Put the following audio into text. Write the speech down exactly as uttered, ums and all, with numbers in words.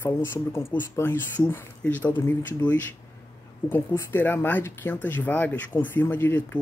Falando sobre o concurso Banrisul, edital dois mil e vinte e dois. O concurso terá mais de quinhentas vagas, confirma diretor.